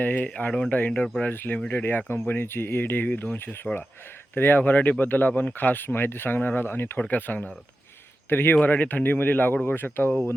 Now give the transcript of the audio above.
आहे ॲडव्हान्टा enterprises limited या कंपनीची ADV 216. तर या व्हरायटीबद्दल आपण खास माहिती सांगणार आहोत आणि थोडक्यात सांगणार आहोत. तर ही व्हरायटी थंडीमध्ये लागवड करू शकता व.